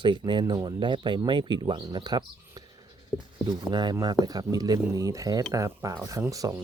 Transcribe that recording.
เสกแน่นอนได้ไปไม่ผิดหวังนะครับ ดูง่ายมากเลยครับมีดเล่มนี้แท้ตาเปล่าทั้งสอง